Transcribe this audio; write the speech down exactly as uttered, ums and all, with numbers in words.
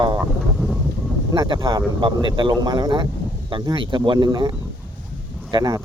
น่าจะผ่านบำเหน็จณรงค์มาแล้วนะสองห้าอีกขบวนหนึ่งนะฮะ ก็น่า